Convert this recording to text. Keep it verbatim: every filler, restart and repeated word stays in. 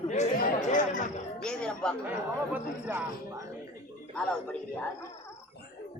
தேவிரம் பாக்கம். நாலாவது படிக்கிறியா?